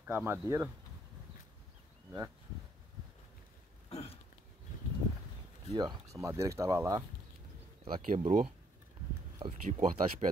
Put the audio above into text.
A madeira, né? Aqui, ó, essa madeira que estava lá, ela quebrou. Eu tive que cortar os pedaços.